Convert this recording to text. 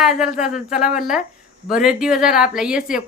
झालं असं. चला म्हणलं, बरेच दिवस झाला आपल्या एस.